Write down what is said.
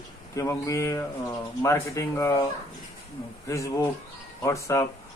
ते मग मी marketing Facebook, WhatsApp.